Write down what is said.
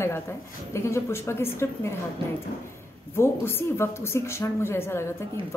लगाता है, लेकिन जब पुष्पा की स्क्रिप्ट मेरे हाथ में आई थी, वो उसी वक्त, उसी क्षण मुझे ऐसा लगा था कि।